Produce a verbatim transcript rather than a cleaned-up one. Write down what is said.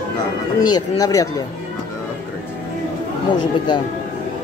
Да, надо, Нет, навряд ли. Надо открыть. Может быть, да.